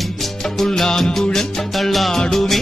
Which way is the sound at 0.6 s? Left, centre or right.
Centre.